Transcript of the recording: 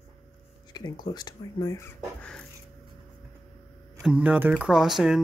Just getting close to my knife. Another Cross and